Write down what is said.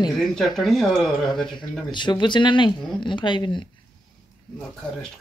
Green ଚଟଣି ଆଉ ରାଧା ଚଟଣିଟା ମିଶେଇ। ଶୁଭୁଛି ନା ନାଇଁ? ମୁଁ ଖାଇବିନି। ନଖା ରେଷ୍ଟ।